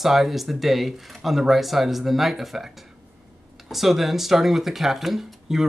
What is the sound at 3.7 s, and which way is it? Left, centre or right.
Speech, centre.